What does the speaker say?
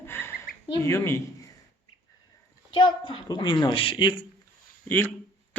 Yumi. Çok tatlı. Bu minnoş. İlk.